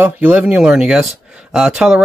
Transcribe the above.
You live and you learn, you guys. Tyler.